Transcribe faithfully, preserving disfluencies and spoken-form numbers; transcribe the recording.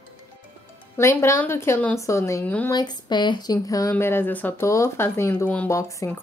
Lembrando que eu não sou nenhuma expert em câmeras, eu só tô fazendo um unboxing.